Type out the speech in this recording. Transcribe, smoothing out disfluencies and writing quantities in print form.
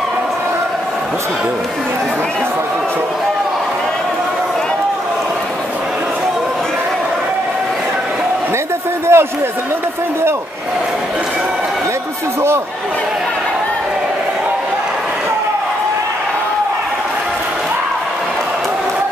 What's he doing? Nem defendeu, juiz, ele nem defendeu. Nem precisou.